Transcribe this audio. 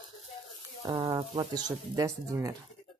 Platiš 10 dinara.